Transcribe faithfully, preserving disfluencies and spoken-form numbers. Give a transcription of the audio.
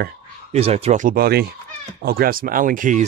Is our throttle body. I'll grab some Allen keys.